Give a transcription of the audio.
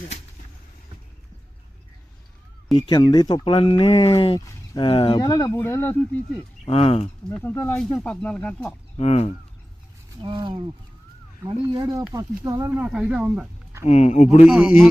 ఈ కింద తుప్పలన్నీ తీయాలండి, 3 ఏళ్ళు అవుతుంది తీసి. మిషన్తో లాగించాను 14 గంటలు. మళ్ళీ 7 పట్టించుకోవాలని నాకు ఐడియా ఉంది. ఇప్పుడు ఈ